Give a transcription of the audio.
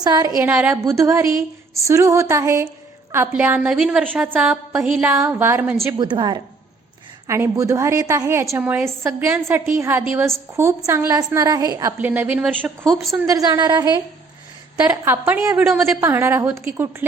येणाऱ्या बुधवारी सुरू होत आहे. आपल्या नवीन वर्षाचा पहिला वार म्हणजे बुधवार आणि बुधवार येत आहे, याच्यामुळे सगळ्यांसाठी हा दिवस खूप चांगला असणार आहे. आपले नवीन वर्ष खूप सुंदर जाणार आहे. तर आपण या व्हिडिओमध्ये पाहणार आहोत की कुठले